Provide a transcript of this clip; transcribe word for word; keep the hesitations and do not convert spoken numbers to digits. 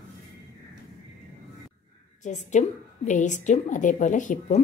ചെസ്റ്റും വേസ്റ്റും അതേപോലെ ഹിപ്പും.